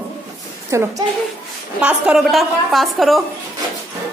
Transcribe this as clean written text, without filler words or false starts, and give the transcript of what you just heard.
चलो पास करो बेटा, पास करो।